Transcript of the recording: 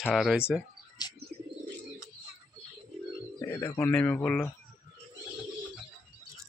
ছাড়া রয়েছে। এই দেখুন নেমে পড়লো।